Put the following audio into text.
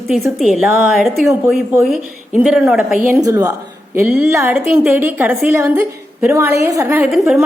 சுத்தி சுத்தி எல்லா இடத்தையும் போய் போய் இந்திரனோட பையன் சொல்லுவா, எல்லா இடத்தையும் தேடி கடைசியில வந்து பெருமாளையே சரணாகதின்னு பெருமாள்.